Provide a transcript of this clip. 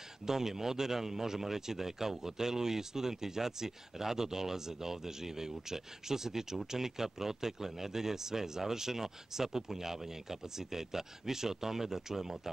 Dom je moderan, možemo reći da je kao u hotelu i studenti i đaci rado dolaze da ovde žive i uče. Što se tiče učenika, protekle nedelje sve je završeno sa popunjavanjem kapaciteta. Više o tome da čujemo.